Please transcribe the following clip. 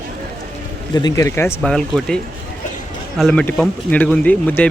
Gaddinkeri cross, Bagalkot, Almatti pump, Nidagundi, Mudde.